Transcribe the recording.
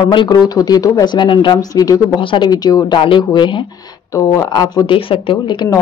Normal growth होती है तो वैसे मैंने अंडरआर्म्स वीडियो के बहुत सारे वीडियो डाले हुए हैं तो आप वो देख सकते हो, लेकिन।